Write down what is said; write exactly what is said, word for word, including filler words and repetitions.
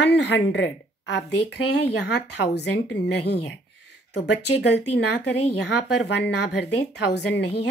Hundred, आप देख रहे हैं यहाँ थाउजेंड नहीं है, तो बच्चे गलती ना करें, यहाँ पर वन ना भर दें, थाउजेंड नहीं है।